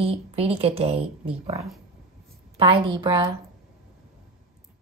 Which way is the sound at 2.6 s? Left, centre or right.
Centre.